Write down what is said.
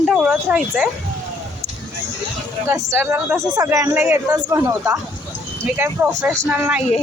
ढवळत राहायचंय. कस्टर्ड तर तसं सगळ्यांना येतच बनवता, मी काही प्रोफेशनल नाही आहे.